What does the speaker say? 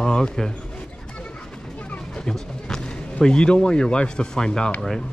Oh, okay. But you don't want your wife to find out, right?